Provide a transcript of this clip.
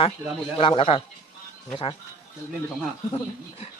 เวลาหมดแล้ว เวลาหมดแล้วค่ะเห็นไหมคะ เล่นไป25